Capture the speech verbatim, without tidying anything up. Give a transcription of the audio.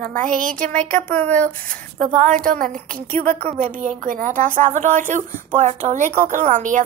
Panama, Haiti, Jamaica, Peru, Republic Dominican, Cuba, Caribbean, Grenada, Salvador, two, Puerto Rico, Colombia.